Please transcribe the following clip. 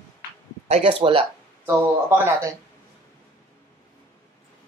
I guess wala. So, abangan natin.